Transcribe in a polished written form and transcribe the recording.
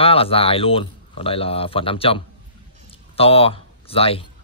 Khá là dài luôn. Còn đây là phần nam châm to, dày.